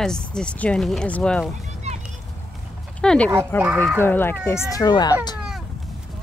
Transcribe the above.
As this journey as well. And it will probably go like this throughout.